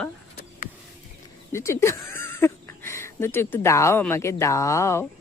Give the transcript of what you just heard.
দুটু একটু, দুটু একটু দাও আমাকে, দাও।